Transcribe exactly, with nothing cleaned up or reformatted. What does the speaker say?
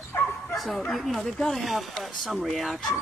So, you, you know, they've got to have uh, some reaction.